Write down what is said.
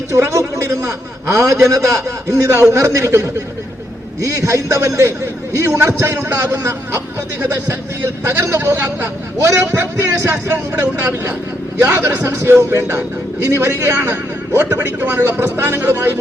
ഉറങ്ങിക്കൊണ്ടിരുന്ന ആ ജനത ഇന്നിതാ ഉണർന്നിരിക്കുന്നു. ഈ ഹൈന്ദവന്റെ ഈ ഉണർച്ചയിലുണ്ടാകുന്ന അപ്രതിഹത ശക്തിയിൽ തകർന്നു പോകാത്ത ഓരോ പ്രത്യയ ശാസ്ത്രവും ഇവിടെ ഉണ്ടാവില്ല, യാതൊരു സംശയവും വേണ്ട. ഇനി വരികയാണ് വോട്ട് പിടിക്കുവാനുള്ള പ്രസ്ഥാനങ്ങളുമായി.